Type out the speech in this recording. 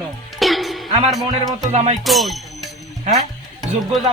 আমার মনের মতো জামাই কই? হ্যাঁ, যোগ্য।